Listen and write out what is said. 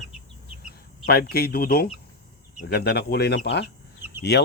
5K Dudong. Maganda na kulay ng paa. Yellow.